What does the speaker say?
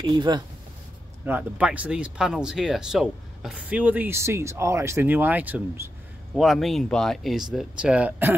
Eva. Right, the backs of these panels here. So a few of these seats are actually new items. What I mean by is that